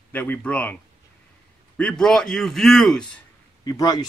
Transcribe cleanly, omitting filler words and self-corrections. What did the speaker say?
that we brung. We brought you views. We brought you